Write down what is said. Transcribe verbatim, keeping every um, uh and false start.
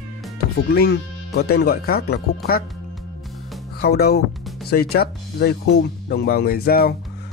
Thổ phục linh có tên gọi khác là khúc khắc, khau đâu, dây chắt, dây khum, đồng bào người Dao.